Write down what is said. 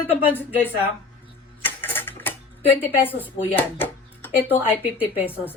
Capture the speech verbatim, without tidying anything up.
Itong pansit guys ha. twenty pesos po yan. Ito ay fifty pesos.